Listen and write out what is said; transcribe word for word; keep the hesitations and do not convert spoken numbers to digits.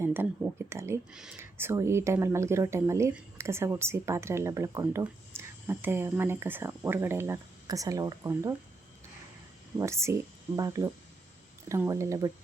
ಅಂತ ಹೋಗಿದ್ದೆ ಅಲ್ಲಿ. ಸೊ ಈ ಟೈಮಲ್ಲಿ ಮಲಗಿರೋ ಟೈಮಲ್ಲಿ ಕಸ ಗುಡಿಸಿ, ಪಾತ್ರೆ ಎಲ್ಲ ಬೆಳ್ಕೊಂಡು, ಮತ್ತು ಮನೆ ಕಸ ಹೊರಗಡೆ ಎಲ್ಲ ಕಸ ಎಲ್ಲ ಹೊಡ್ಕೊಂಡು, ಒರೆಸಿ, ಬಾಗಿಲು ರಂಗೋಲಿ ಎಲ್ಲ ಬಿಟ್ಟು.